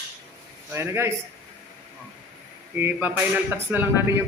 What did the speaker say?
So ayan na guys. Ipa-final touch na lang natin yung